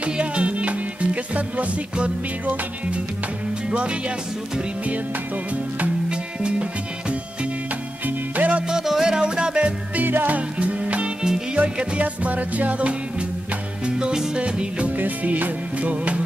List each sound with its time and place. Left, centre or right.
0.0 s music: right
6.0 s music: right
8.4 s music: right
8.6 s music: centre
10.0 s music: right
10.3 s music: right
13.8 s music: right
15.0 s music: right
15.8 s music: right